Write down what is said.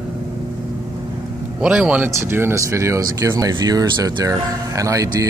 What I wanted to do in this video is give my viewers out there an idea